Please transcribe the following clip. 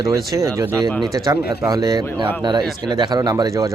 রয়েছে। যদি নিতে চান তাহলে আপনারা স্ক্রিনে দেখানো নাম্বারে যোগাযোগ।